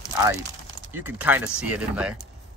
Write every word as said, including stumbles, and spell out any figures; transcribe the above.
I, you can kind of see it in there.